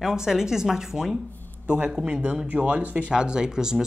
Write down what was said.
É um excelente smartphone, estou recomendando de olhos fechados aí para os meus